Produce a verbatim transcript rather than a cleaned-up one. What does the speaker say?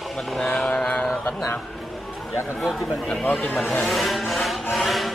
Mình à, tỉnh nào? Dạ, thành phố Hồ Chí Minh. Thành phố Hồ Chí Minh ha.